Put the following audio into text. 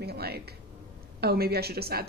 Being like, oh, maybe I should just add